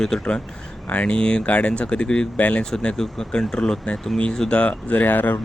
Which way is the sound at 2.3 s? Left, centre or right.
Left.